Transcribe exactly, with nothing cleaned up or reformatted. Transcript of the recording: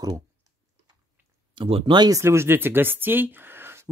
Вот. Ну а если вы ждете гостей,